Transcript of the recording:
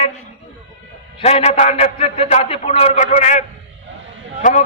সেই নেতার নেতৃত্বে জাতি পুনর্গঠনে সমগ্র।